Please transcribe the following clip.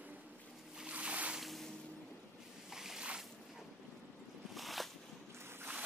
(no speech)